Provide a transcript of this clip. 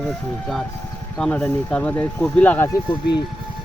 গাছ টানাটানি, তার মধ্যে কপি লাগাচ্ছি, কপি।